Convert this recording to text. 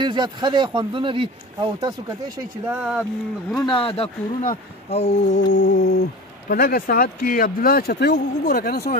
ډېر زیات ښه دی، خوندونه دي. او تاسو کتلی شئ چې دا غرونه، دا کورونه، او په لږه ساعت کې عبدالله چترۍ وګوره که نه.